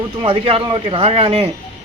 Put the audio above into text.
ప్రభుత్వం అధికారంలోకి రాగానే.